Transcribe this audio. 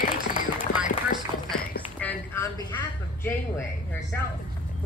To you my personal thanks, and on behalf of Janeway herself.